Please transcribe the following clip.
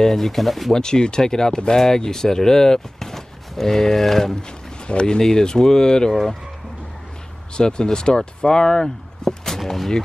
And you can, once you take it out the bag, you set it up, and all you need is wood or something to start the fire, and you